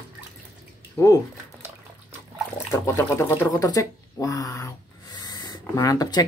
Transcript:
Kotor, kotor, kotor, kotor, kotor, cek. Wow. Mantap, cek.